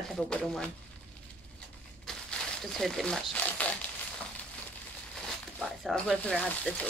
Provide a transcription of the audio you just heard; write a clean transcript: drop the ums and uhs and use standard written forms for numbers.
Have a wooden one. Just heard they're much nicer. Right, so I've got to figure out how this